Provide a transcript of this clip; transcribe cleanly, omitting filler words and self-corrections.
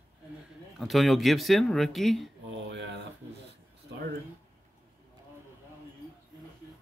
Antonio Gibson, rookie. Oh, yeah, that was starter.